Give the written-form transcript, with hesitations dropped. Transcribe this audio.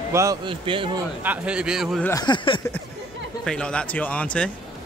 Well, it was beautiful, absolutely beautiful. Speak like that to your auntie.